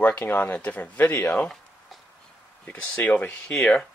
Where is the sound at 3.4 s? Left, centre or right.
Centre.